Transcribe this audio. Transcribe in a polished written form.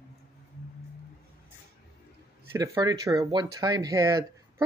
See, the furniture at one time had